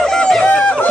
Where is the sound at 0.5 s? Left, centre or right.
Left.